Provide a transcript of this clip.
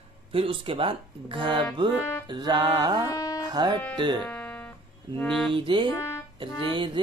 फिर उसके बाद घबराहट, नीरे रे।